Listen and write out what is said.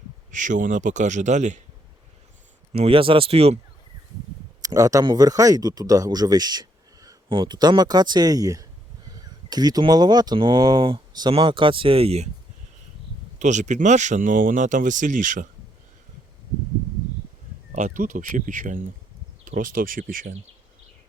Що вона покаже далі? Ну, я зараз стою, а там верха йдуть туди вже вище. О, то там акація є. Квіту маловато, але сама акація є. Тоже підмерша, але вона там веселіша. А тут взагалі печально. Просто вообще печально.